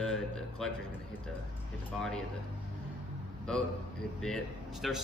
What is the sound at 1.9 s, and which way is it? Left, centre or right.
Speech, centre.